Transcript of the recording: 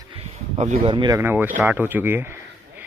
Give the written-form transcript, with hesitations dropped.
अब जो गर्मी लगना वो स्टार्ट हो चुकी है।